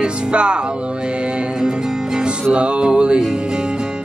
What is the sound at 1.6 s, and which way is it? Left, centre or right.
Music, centre.